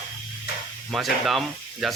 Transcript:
মাছের দাম।